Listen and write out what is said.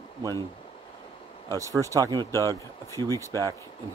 When I was first talking with Doug a few weeks back, and